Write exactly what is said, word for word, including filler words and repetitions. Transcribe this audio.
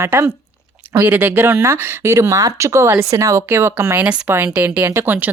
వీరి దగ్గర ఉన్న వీరు మార్చుకోవాల్సిన ఒకే ఒక్క మైనస్ పాయింట్ ఏంటి అంటే కొంచెం.